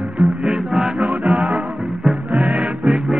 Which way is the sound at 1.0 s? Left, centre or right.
Centre.